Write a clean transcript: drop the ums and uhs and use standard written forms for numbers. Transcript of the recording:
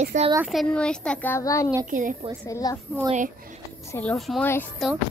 Esa va a ser nuestra cabaña que después se los muestro.